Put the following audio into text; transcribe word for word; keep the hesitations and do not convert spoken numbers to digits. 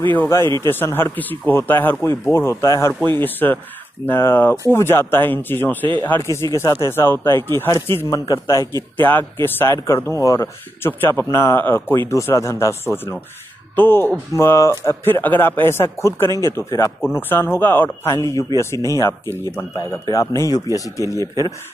भी होगा, इरिटेशन हर किसी को होता है, हर कोई बोर होता है, हर कोई इस उब जाता है इन चीज़ों से। हर किसी के साथ ऐसा होता है कि हर चीज़ मन करता है कि त्याग के साइड कर दूं और चुपचाप अपना कोई दूसरा धंधा सोच लूं। तो फिर अगर आप ऐसा खुद करेंगे तो फिर आपको नुकसान होगा और finally U P S C नहीं आपके लिए बन पाएगा, फिर आप नहीं U P S C के लिए फिर।